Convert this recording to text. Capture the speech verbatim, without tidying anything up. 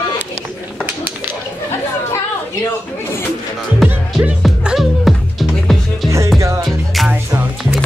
You know. Hey guys. I.